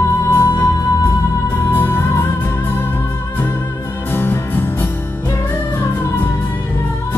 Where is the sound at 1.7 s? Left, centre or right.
Left.